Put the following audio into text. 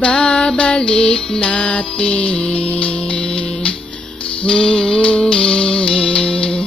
Babalik natin. Oh.